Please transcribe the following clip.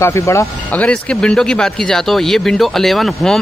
काफ़ी बड़ा। अगर इसके विंडो की बात की जाए तो ये विंडो 11 होम।